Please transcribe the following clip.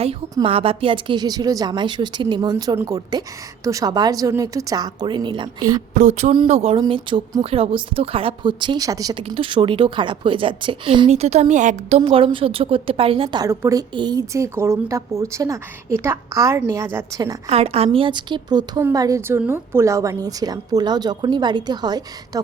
যাই হোক, মা বাপি আজকে এসেছিলো জামাই ষষ্ঠীর নিমন্ত্রণ করতে, তো সবার জন্য একটু চা করে নিলাম। এই প্রচণ্ড গরমে চোখ মুখের অবস্থা তো খারাপ হচ্ছেই, সাথে সাথে কিন্তু শরীরও খারাপ হয়ে যাচ্ছে। এমনিতে তো আমি একদম গরম সহ্য করতে পারি না, তার উপরে এই যে গরমটা পড়ছে না, এটা আর নেওয়া যাচ্ছে না। আর আমি আজকে প্রথমবারের জন্য পোলাও বানিয়েছিলাম। পোলাও যখনই বাড়িতে হয়